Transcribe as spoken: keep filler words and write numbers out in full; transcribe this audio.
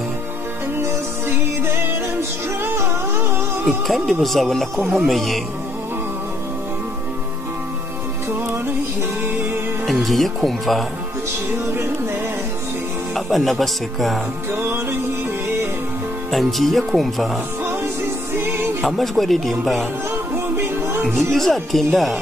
And they'll see that I'm strong. Kandi bazabona ko nkomeye. Gonna hear Ngiye kumva the children laughing. abana baseka. Gonna hear Ngiye kumva voices sing. amajwi aririmba. Won't be long. Ntibizatinda.